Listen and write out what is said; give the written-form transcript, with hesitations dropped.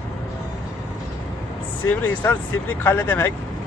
Sivrihisar, sivri kale demek.